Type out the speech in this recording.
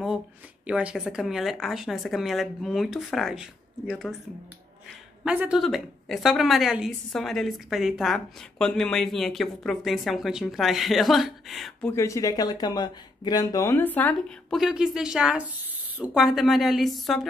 Amor, eu acho que essa caminha, ela é, acho não, essa caminha ela é muito frágil. E eu tô assim. Mas é tudo bem. É só pra Maria Alice, só Maria Alice que vai deitar. Quando minha mãe vir aqui, eu vou providenciar um cantinho pra ela. Porque eu tirei aquela cama grandona, sabe? Porque eu quis deixar o quarto da Maria Alice só pra